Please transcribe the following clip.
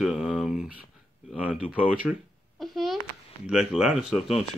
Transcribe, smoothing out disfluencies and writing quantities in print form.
To do poetry? Mm-hmm. You like a lot of stuff, don't you?